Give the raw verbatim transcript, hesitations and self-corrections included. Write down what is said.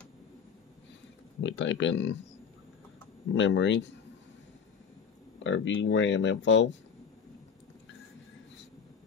We type in memory or view RAM info.